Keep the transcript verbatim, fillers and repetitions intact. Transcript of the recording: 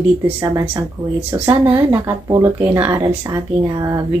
Dito sa bansang Kuwait. So sana nakapulot kayo ng aral sa aking uh, video.